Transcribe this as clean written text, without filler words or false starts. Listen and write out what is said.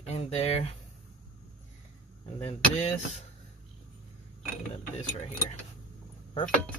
In there, and then this, and then this right here. Perfect.